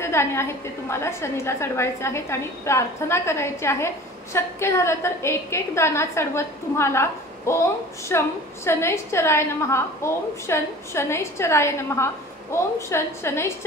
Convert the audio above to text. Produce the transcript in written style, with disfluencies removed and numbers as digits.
दाणे आहेत ते तुम्हाला शनीला चढवायचे आहेत आणि प्रार्थना करायची आहे. शक्य झालं तर एक एक दाणा चढवत तुम्हाला ओम शम शनैश्चराय नमः, ओम शन शनैश्चराय नमः, ओम शन शनैश्चराय.